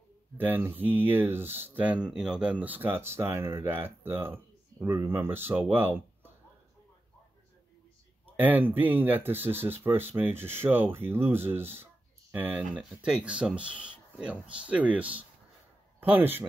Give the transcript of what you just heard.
than he is, than the Scott Steiner that we remember so well. And being that this is his first major show, he loses and takes some, serious punishment.